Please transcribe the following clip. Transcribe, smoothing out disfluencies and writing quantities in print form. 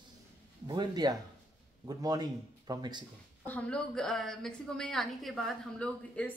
Buen dia, good morning from Mexico. हम लोग Mexico में आने के बाद हम लोग इस